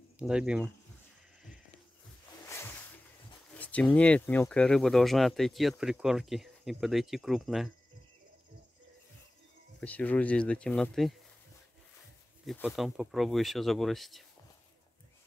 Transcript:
Да, Бима? Стемнеет, мелкая рыба должна отойти от прикормки и подойти крупная. Посижу здесь до темноты и потом попробую еще забросить.